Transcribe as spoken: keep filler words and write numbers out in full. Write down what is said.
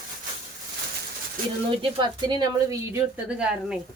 ഇരുന്നൂറ്റി പത്തിന് നമ്മൾ വീഡിയോ ഇട്ടത് കാരണേ.